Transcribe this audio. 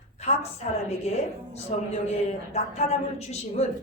각 사람에게 성령의 나타남을 주심은.